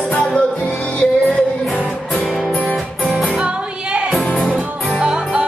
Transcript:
Melodie. Oh yeah. Oh.